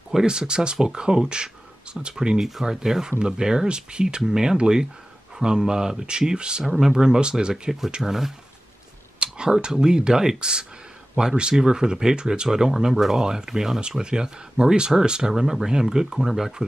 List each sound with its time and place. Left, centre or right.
0.1 s speech: centre
6.6 s speech: centre
8.0 s speech: centre
9.2 s speech: right; by 16.5 s centre